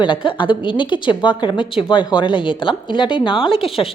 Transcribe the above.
விளக்கு, அதுவும் இன்றைக்கி செவ்வாய்க்கிழமை செவ்வாய் ஹோரையில் ஏற்றலாம். இல்லாட்டி நாளைக்கு.